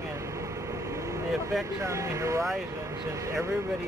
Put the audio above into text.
And the effects on the horizon, since everybody